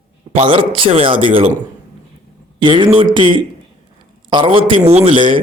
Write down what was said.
പകർച്ചവ്യാധികളും. 763-ലെ.